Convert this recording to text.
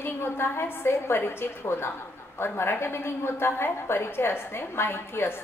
Meaning होता है से परिचित होना और मराठी मीनिंग होता है परिचय असणे, माहिती असणे.